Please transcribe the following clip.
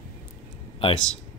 Ice.